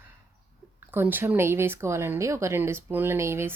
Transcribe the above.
కొంచెం నెయ్యి వేసుకోవాలండి. ఒక 2 స్పూన్ల నెయ్యి.